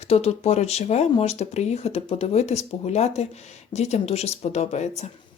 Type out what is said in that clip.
Хто тут поруч живе, можете приїхати, подивитись, погуляти. Дітям дуже сподобається.